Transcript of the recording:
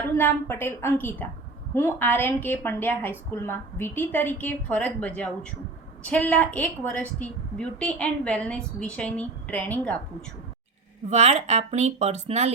મારું નામ પટેલ અંકિતા. હું RMK Pandya હાઈસ્કૂલમાં વીટી તરીકે ફરજ બજાવું છું. છેલ્લા એક વર્ષથી beauty and wellness વિષયની ટ્રેનિંગ આપું છું. વાળ આપણી પર્સનાલિટી.